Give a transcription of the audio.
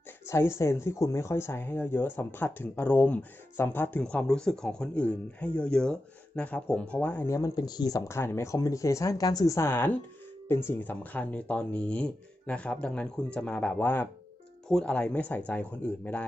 ใช้ sense ที่คุณไม่ค่อยใช้ให้เยอะๆสัมผัสถึงอารมณ์ สัมผัสถึงความรู้สึกของคนอื่นให้เยอะๆนะครับผมเพราะว่าอันนี้มันเป็น key สำคัญเห็นไหม communication การสื่อสารเป็นสิ่งสำคัญในตอนนี้นะครับ ดังนั้นคุณจะมาแบบว่า พูดอะไรไม่ใส่ใจคนอื่นไม่ได้